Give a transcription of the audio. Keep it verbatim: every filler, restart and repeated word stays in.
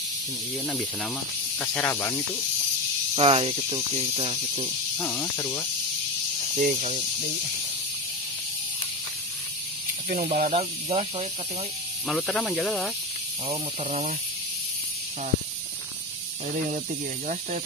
Iya, nah biasa nama kaseraban itu. Ah, ya gitu, kita gitu. Heeh, sarua. Oke, kali deui. Tapi nu baladag jelas soalnya katingali. Malu tara mah jelas. Oh, muter nama. Nah. Ini yang leutik ya, jelas teh.